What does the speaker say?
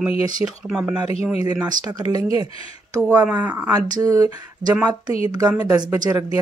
मैं ये शीर खुरमा बना रही हूँ, इसे नाश्ता कर लेंगे। तो आज जमात ईदगाह में 10 बजे रख दिया।